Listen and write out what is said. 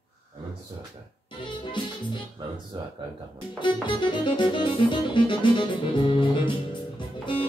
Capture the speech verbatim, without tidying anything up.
Mami ti suhu akari. Mami ti suhu akari n kahima.